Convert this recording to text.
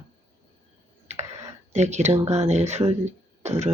네 기름과 네 술들을.